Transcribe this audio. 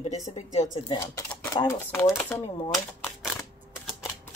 But it's a big deal to them. Five of Swords, tell me more.